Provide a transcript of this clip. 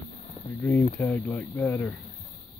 A green tag like that are